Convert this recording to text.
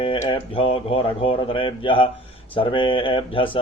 घोरघोरतरेभ्यः सर्वेभ्यः।